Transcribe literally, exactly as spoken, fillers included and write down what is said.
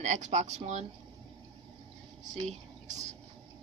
Xbox One. See?